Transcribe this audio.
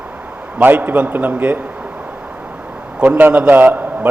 ಮಾಹಿತಿ ಬಂತು ನಮಗೆ. ಕೊಂಡಾಣದ.